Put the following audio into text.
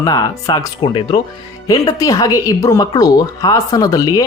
ಸಾಗಿಸ್ಕೊಂಡಿದ್ರು. ಹೆಂಡತಿ ಹಾಗೆ ಇಬ್ರು ಮಕ್ಕಳು ಹಾಸನದಲ್ಲಿಯೇ.